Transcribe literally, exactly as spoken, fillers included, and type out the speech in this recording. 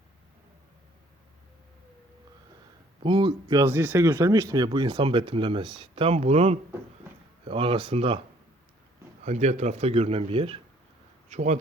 Bu yazıyı size göstermiştim ya, bu insan betimlemesi. Tam bunun arkasında, hani diğer tarafta görünen bir yer. Çok.